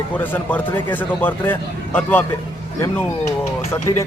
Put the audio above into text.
Decoration, birthday કહેશે તો birthday અથવા એમનું સઠ્ઠી.